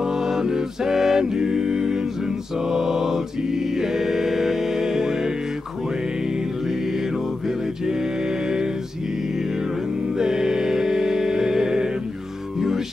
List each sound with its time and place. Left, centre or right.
0.0 s music: centre